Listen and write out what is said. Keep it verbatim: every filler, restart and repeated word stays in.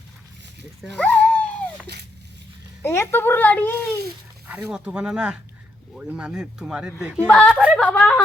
দেখছো? এত বড় লাড়ি। আরে অত বানা না, ওই মানে তোমারে দেখে। বাবারে বাবা।